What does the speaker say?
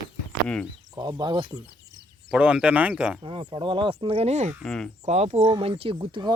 కాపు బాగా వస్తుంది. పొడవు అంతేనా ఇంకా? పొడవు అలా వస్తుంది కానీ కాపు మంచి గుత్తి.